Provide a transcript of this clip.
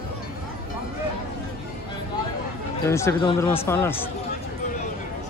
Dönüşte bir dondurma ısmarlarsın.